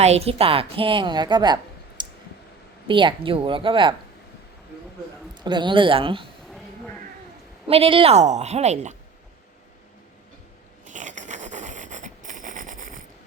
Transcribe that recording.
ที่ตากแห้งแล้วก็แบบ เปียกอยู่แล้วก็แบบ เหลืองๆ ไม่ได้หล่อเท่าไหร่หรอก